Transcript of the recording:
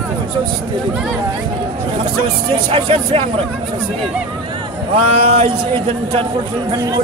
65. 65. شحال كان في عمرك؟ 10 سنين. إذا انت دخلت الفن.